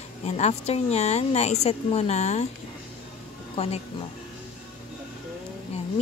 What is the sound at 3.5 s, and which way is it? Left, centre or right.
Speech, left.